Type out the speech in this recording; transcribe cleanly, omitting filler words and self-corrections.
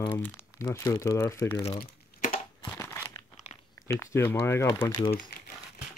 I'm not sure what those are. I'll figure it out. HDMI, I got a bunch of those.